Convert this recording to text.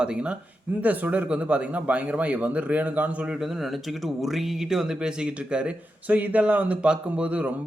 பார்த்தீங்கன்னா இந்த சுடருக்கு வந்து பார்த்தீங்கன்னா பயங்கரமாக இவ வந்து ரேணுகான்னு சொல்லிட்டு வந்து நினச்சிக்கிட்டு உருகிக்கிட்டு வந்து பேசிக்கிட்டு இருக்காரு. ஸோ இதெல்லாம் வந்து பார்க்கும்போது ரொம்ப.